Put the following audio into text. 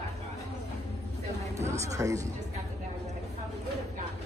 It's crazy.